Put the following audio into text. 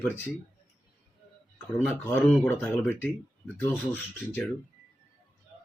పరిచి అక్కడున్న కారులను కూడా తగలబెట్టి విధ్వంసం సృష్టించాడు.